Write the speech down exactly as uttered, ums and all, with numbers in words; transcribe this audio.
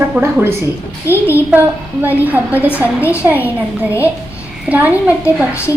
ಕೂಡ ಉಳಿಸಿ. ಈ ದೀಪಾವಳಿ ಹಬ್ಬದ ಸಂದೇಶ ಏನೆಂದರೆ, ಪ್ರಾಣಿ ಮತ್ತು ಪಕ್ಷಿ.